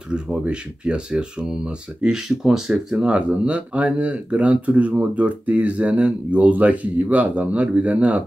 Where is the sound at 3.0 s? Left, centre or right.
Right.